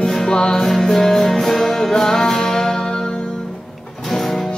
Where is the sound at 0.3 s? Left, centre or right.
Centre.